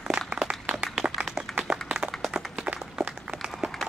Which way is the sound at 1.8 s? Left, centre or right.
Centre.